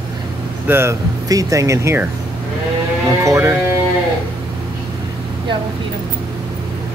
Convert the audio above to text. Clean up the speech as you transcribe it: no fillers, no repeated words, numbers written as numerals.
The feed thing in here. Recorder. Yeah, we'll feed them.